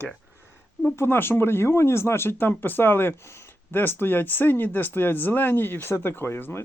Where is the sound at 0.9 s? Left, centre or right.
Left.